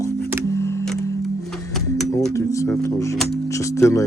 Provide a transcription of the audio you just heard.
От і це теж частина.